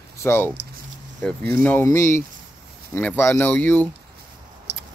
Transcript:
So if you know me and if I know you,